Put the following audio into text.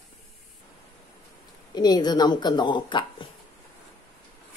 ഇനി ഇത് നമുക്ക് നോക്കാം.